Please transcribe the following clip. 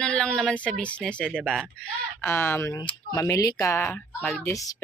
Ganun lang naman sa business eh, 'di ba? Mamili ka, mag-display.